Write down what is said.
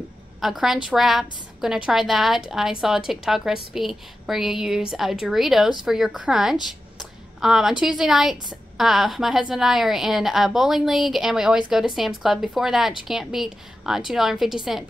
Crunchwraps. I'm going to try that. I saw a TikTok recipe where you use Doritos for your crunch. On Tuesday nights, my husband and I are in a bowling league, and we always go to Sam's Club before that. You can't beat $2.50